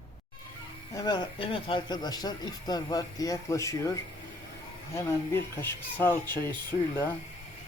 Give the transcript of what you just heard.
Evet arkadaşlar, iftar vakti yaklaşıyor. Hemen bir kaşık salçayı suyla.